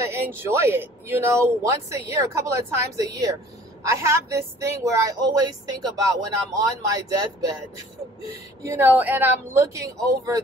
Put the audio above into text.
enjoy it, you know, once a year, a couple of times a year. I have this thing where I always think about when I'm on my deathbed, you know, and I'm looking over